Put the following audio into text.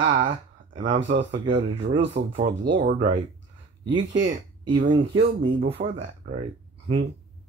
Die, and I'm supposed to go to Jerusalem for the Lord, right? You can't even kill me before that, right?